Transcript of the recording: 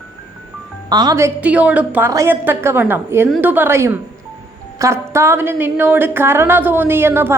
ആ വ്യക്തിയോട് പറയത്തക്കവണ്ണം എന്തു പറയും? കർത്താവിന് നിന്നോട് കരുണ തോന്നി എന്ന്.